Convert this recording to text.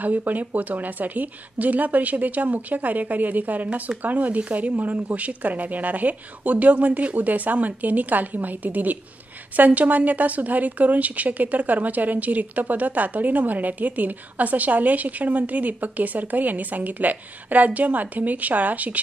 प्रभावीपणे पोहोचवण्यासाठी जिल्हा परिषदेच्या मुख्य कार्यकारी अधिकाऱ्यांना सुकाणू अधिकारी म्हणून घोषित करण्यात येणार आहे. उद्योगमंत्री उदय सामंत यांनी काल ही माहिती दिली. संचमान्यता सुधारित करून शिक्षकेतर कर्मचाऱ्यांची रिक्त पदं तातडीनं भरण्यात येतील, असं शालेय शिक्षण मंत्री दीपक केसरकर यांनी सांगितलंय. राज्य माध्यमिक शाळा शिक्षण.